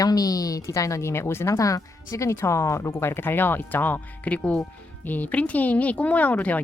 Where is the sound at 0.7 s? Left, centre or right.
Left.